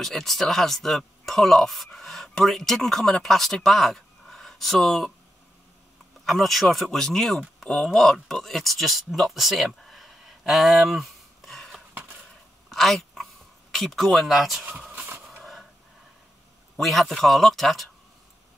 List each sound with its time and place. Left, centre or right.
0.0 s speech: centre
6.2 s speech: centre
14.8 s vehicle: right
16.8 s speech: centre